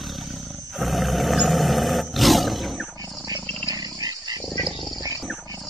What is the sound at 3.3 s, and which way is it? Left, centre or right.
Wild animals, right.